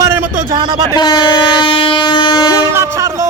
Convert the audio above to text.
মতো জাহানাবাদ খুলনা ছাড়লো।